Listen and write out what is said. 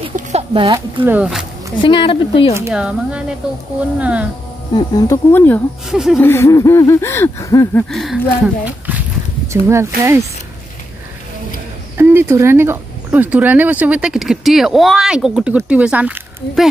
Iku tok, Mbak, iku lho. Sing ngarep itu ya? Iya, mangane tuku nah. Heeh, tukuan ya. Jual, guys. Jual, guys. Endi durane kok? Wis durane wis wite gede-gede ya. Wah, kok gede-gede wisan. Beh.